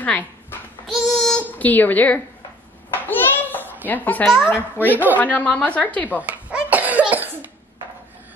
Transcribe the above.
Hi. Kitty over there. Yeah, he's hiding under. Where you go? Under Mama's art table.